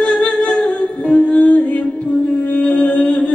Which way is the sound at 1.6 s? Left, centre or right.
Left.